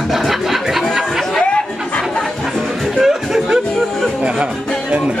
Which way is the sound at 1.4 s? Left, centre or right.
Centre.